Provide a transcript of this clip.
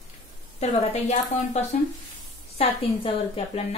तर बघा आता या पॉईंट पासून 7 इंचावरती आपल्याला.